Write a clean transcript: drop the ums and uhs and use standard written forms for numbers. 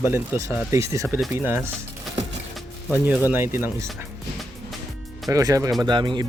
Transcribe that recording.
Equivalent to sa Tasty sa Pilipinas. €1.90 ng isa. Pero syempre, madaming iba.